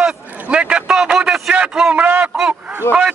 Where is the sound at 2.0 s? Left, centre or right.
Right.